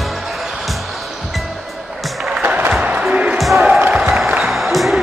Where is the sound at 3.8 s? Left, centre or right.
Centre.